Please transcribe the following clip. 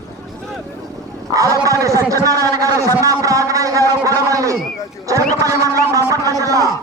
ఆలపాటి సత్యనారాయణ గారు, సన్నాపు రాఘవయ్య గారు, గూడవల్లి, చెరుకుపల్లి మండలం, బాపట్ల జిల్లా.